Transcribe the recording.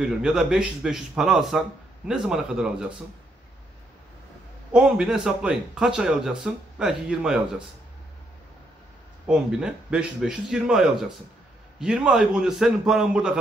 Veriyorum ya da 500-500 para alsan ne zamana kadar alacaksın? 10.000'i hesaplayın. Kaç ay alacaksın? Belki 20 ay alacaksın. 10.000'i 500-500 20 ay alacaksın. 20 ay boyunca senin paran burada.